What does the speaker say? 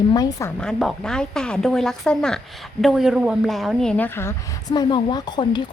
ไม่สามารถบอกได้แต่โดยลักษณะโดยรวมแล้วเนี่ยนะคะสมัยมองว่าคนที่